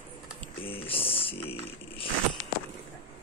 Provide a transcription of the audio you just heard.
Let's see.